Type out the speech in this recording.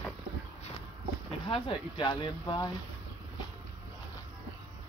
It has an Italian vibe.